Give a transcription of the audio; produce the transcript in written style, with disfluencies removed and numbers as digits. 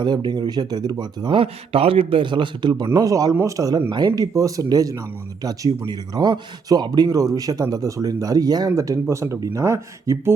அப்படிங்கிற விஷயத்தை எதிர்பார்த்து தான் டார்கெட் பிளேயர்ஸ் எல்லாம் செட்டில் பண்ணோம். ஸோ ஆல்மோஸ்ட் அதில் 90% நாங்கள் வந்துட்டு அச்சீவ் பண்ணியிருக்கிறோம். ஸோ அப்படிங்கிற ஒரு விஷயத்தை அந்த இடத்துல சொல்லியிருந்தார். ஏன் அந்த 10% அப்படின்னா, இப்போ